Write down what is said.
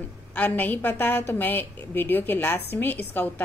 और नहीं पता है तो मैं वीडियो के लास्ट में इसका उत्तर।